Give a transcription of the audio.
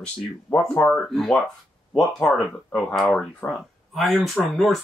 What part and what part of Ohio are you from? I am from North.